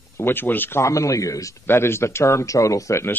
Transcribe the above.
which was commonly used, that is the term total fitness.